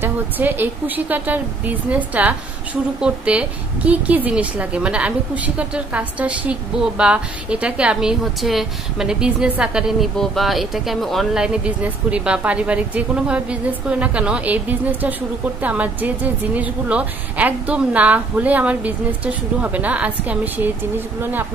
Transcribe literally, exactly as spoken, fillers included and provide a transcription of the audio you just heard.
হচ্ছে এই কুশি কাটার বিজনেসটা শুরু করতে কি কি জিনিস লাগে, মানে আমি কুশি কাটার কাজটা শিখবো বা এটাকে আমি হচ্ছে মানে বিজনেস আকারে নিব বা এটাকে আমি অনলাইনে বিজনেস করি বা পারিবারিক যে কোনোভাবে বিজনেস করি না কেন, এই বিজনেসটা শুরু করতে আমার যে যে জিনিসগুলো একদম না হলে আমার বিজনেসটা শুরু হবে না, আজকে আমি সেই জিনিসগুলো নিয়ে।